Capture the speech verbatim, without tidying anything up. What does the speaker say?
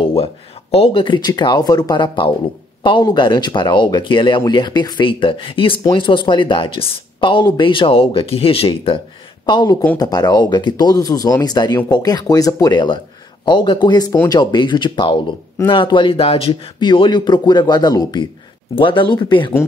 Olga critica Álvaro para Paulo. Paulo garante para Olga que ela é a mulher perfeita e expõe suas qualidades. Paulo beija Olga, que rejeita. Paulo conta para Olga que todos os homens dariam qualquer coisa por ela. Olga corresponde ao beijo de Paulo. Na atualidade, Piolho procura Guadalupe. Guadalupe pergunta